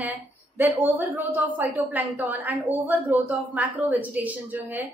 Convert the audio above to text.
है। Then overgrowth of phytoplankton and overgrowth of macro vegetation जो है।